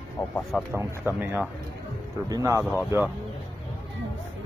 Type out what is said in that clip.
Ó o Passatão aqui também, ó. Turbinado, Rob, ó.